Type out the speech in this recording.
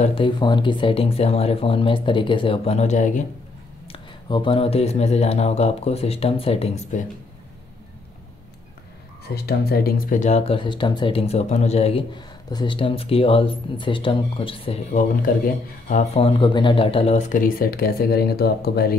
करते ही फ़ोन की सेटिंग से हमारे फ़ोन में इस तरीके से ओपन हो जाएगी। ओपन होते ही इसमें से जाना होगा आपको सिस्टम सेटिंग्स पे। सिस्टम सेटिंग्स पे जाकर system settings open हो जाएगी। तो सिस्टम्स की ऑल सिस्टम से ओपन करके आप फ़ोन को बिना डाटा लॉस के रीसेट कैसे करेंगे, तो आपको पहले।